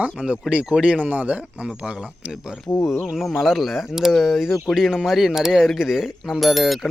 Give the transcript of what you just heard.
அந்த கொடி இனம் தான். அதை நம்ம பார்க்கலாம். இப்போ பூ இன்னும் மலரல. இந்த இது கொடி இனம் மாதிரி நிறையா இருக்குது. நம்ம அதை.